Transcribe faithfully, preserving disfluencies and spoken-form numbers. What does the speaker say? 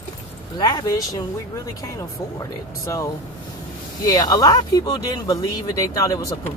lavish and we really can't afford it. So yeah, a lot of people didn't believe it. They thought it was a